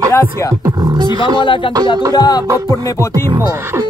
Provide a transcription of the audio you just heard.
Gracias. Si vamos a la candidatura, vos por nepotismo.